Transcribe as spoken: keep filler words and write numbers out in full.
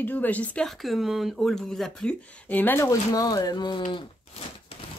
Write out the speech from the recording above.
Bah, j'espère que mon haul vous a plu. Et malheureusement, euh, mon...